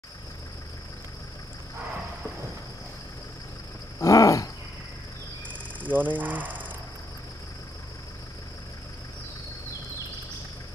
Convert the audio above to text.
Yawning.